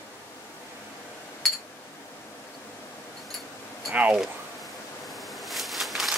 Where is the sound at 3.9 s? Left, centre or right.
Right.